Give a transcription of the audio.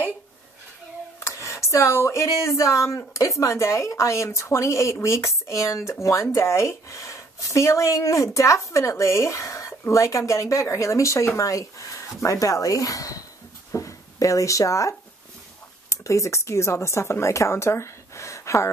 So it is, it's Monday. I am 28 weeks and 1 day. Feeling definitely like I'm getting bigger. Here, let me show you my belly. Belly shot. Please excuse all the stuff on my counter. Horrible.